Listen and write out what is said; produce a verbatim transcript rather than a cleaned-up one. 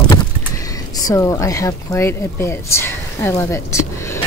So I have quite a bit. I love it.